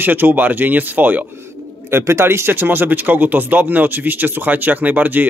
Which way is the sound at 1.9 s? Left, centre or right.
Right.